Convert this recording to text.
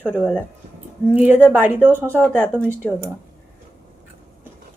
ছোটোবেলায়। নিজেদের বাড়িতেও শশা হতো, এত মিষ্টি হতো না।